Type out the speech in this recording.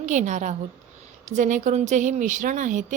घेणार आहोत, जेणेकरून जे हे मिश्रण आहे ते.